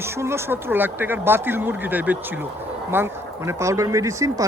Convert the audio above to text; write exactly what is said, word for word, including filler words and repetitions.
ষোলো সতেরো লাখ টাকার বাতিল মুরগিটাই বেচছিল, মাং মানে পাউডার মেডিসিন।